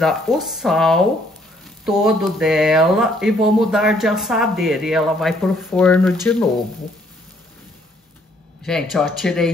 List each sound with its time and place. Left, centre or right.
0.0 s speech: centre
8.6 s speech: centre